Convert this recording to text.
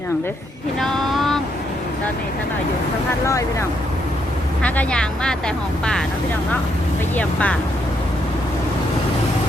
น้องเด้อพี่น้องนี่ตอนนี้ท่านหน่อยอยู่สะพานลอยพี่น้อง หากระยางมาแต่ห้องป่าเนาะพี่น้องเนาะไปเยี่ยมป่า